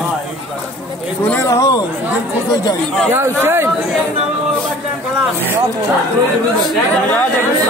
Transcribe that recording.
सुने रहो, दिल खुश हो जाए।